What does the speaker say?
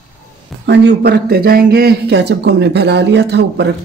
हाँ जी, ऊपर रखते जाएंगे। केचप को हमने फैला लिया था, ऊपर।